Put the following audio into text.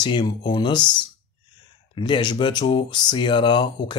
سنتيم ونص. اللي عجباتو السيارة.